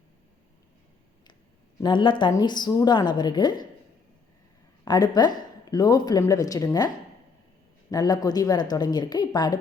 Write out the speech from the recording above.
நல்லா தண்ணி சூடான பிறகு அடுப்பை லோ ஃப்ளேமில் வச்சுடுங்க. நல்லா கொதி வர தொடங்கியிருக்கு. இப்போ அடுப்பை